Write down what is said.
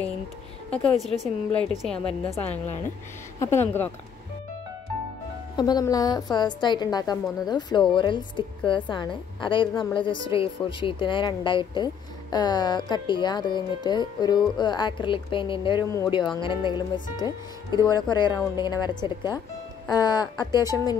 Paint ഒക്കെ വെച്ചിട്ട് സിമ്പിളായിട്ട് ചെയ്യാൻ പറ്റുന്ന സാധനങ്ങളാണ്. അപ്പോൾ നമുക്ക് നോക്കാം. അപ്പോൾ നമ്മൾ ഫസ്റ്റായിട്ട് ഉണ്ടാക്കാൻ പോകുന്നത് ഫ്ലോറൽ സ്റ്റിക്കേഴ്സാണ്. അതായത് നമ്മൾ ജസ്റ്റ് ഒരു A4 ഷീറ്റിനെ രണ്ടായിട്ട് കട്ട് ചെയ്യുക. അത് കഴിഞ്ഞിട്ട് ഒരു ആക്രിലിക് പെയിൻറ്റിന്റെ ഒരു മൂടിയോ അങ്ങനെ എന്തെങ്കിലും വെച്ചിട്ട് ഇതുപോലെ കുറേ റൗണ്ട് ഇങ്ങനെ വരച്ചെടുക്കുക. അത്യാവശ്യം.